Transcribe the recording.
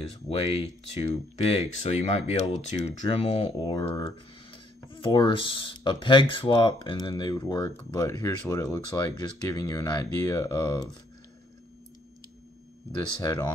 Is way too big, so you might be able to Dremel or force a peg swap and then they would work. But here's what it looks like, just giving you an idea of this head on.